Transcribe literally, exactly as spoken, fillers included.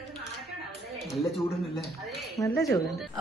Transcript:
നല്ല ചൂടുണ്ടല്ലേ? നല്ല ചൂടുണ്ട്.